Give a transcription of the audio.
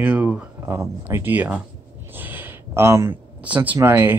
New idea. Since my